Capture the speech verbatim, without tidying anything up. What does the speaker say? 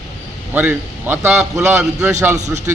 మరి మత కుల విద్వేషాలు సృష్టి.